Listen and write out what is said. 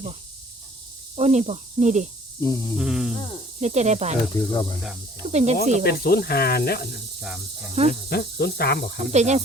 โอ้นี่บ่นี่ดิ อืม แล้วจะได้บาท เออถือแล้วไป คือเป็นจังสี่ เป็น05เนี่ย 3 ฮะ 03บอกครับ เป็นจัง